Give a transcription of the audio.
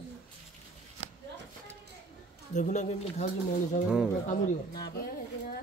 ଦେଖୁନା କେମିତି ଖାଉଛି ମଣିଷ, କାମୁଡ଼ିବ।